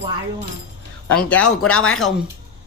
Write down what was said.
Hoài luôn à. Ăn cháo có đá bát không?